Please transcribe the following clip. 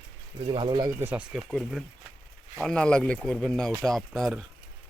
যদি ভালো লাগে তো সাবস্ক্রাইব করবেন, আর না লাগলে করবেন না, ওটা আপনার।